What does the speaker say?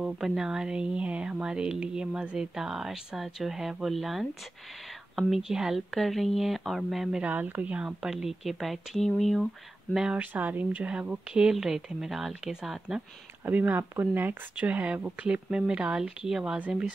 बना रही हैं हमारे लिए मज़ेदार सा जो है वो लंच। अम्मी की हेल्प कर रही हैं और मैं मिराल को यहाँ पर लेके बैठी हुई हूँ। मैं और सारिम जो है वो खेल रहे थे मिराल के साथ ना। अभी मैं आपको नेक्स्ट जो है वो क्लिप में मिराल की आवाज़ें भी।